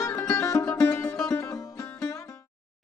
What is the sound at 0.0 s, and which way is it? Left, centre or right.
Music, left.